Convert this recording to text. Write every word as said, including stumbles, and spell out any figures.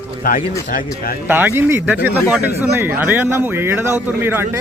తాగింది, తాగి తాగి. తాగింది. ఇద్దరు చేతుల బాటిల్స్ ఉన్నాయి. అదే అన్నాము, ఏడ తాగుతురు మీరు అంటే.